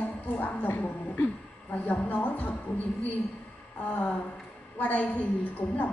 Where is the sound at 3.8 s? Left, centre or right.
Left.